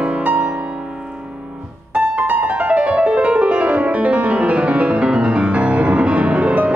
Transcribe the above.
(no speech)